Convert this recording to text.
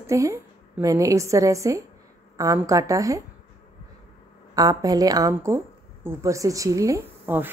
सकते हैं मैंने इस तरह से आम काटा है। आप पहले आम को ऊपर से छील लें और।